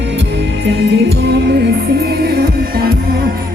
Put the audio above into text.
จำได้บ่เมื่อเสียน้ำตา